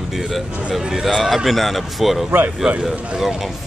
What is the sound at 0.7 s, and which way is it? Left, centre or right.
Speech, centre.